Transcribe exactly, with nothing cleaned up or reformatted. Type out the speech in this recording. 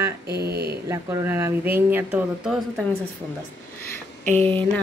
eh, la corona navideña, todo, todo eso está en esas fundas. Eh, nada.